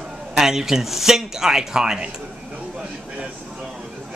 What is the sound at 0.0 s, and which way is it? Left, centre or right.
Speech, centre.